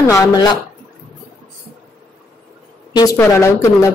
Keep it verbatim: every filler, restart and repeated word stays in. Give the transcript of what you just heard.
நார்மலாக பீஸ் போகிற அளவுக்கு இருந்தால்.